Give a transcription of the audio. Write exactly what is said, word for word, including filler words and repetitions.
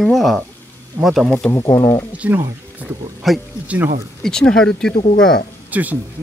はまたもっと向こうの一の春ってところ。はい。一の春。一の春っていうところが中心ですね。